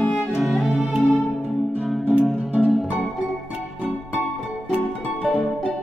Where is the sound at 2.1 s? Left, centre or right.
Right.